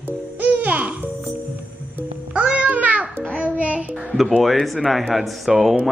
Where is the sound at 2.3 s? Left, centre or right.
Right.